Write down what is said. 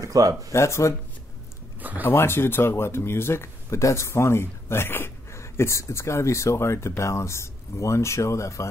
The club. That's what I want you to talk about the music, but that's funny. Like, it's got to be so hard to balance one show that